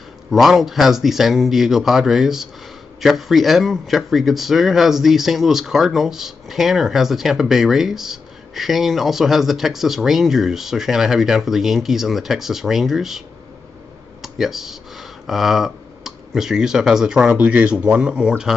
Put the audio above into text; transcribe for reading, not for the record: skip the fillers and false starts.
Ronald has the San Diego Padres. Jeffrey M., Jeffrey Goodsir, has the St. Louis Cardinals. Tanner has the Tampa Bay Rays. Shane also has the Texas Rangers. So, Shane, I have you down for the Yankees and the Texas Rangers. Yes. Mr. Yusuf has the Toronto Blue Jays one more time.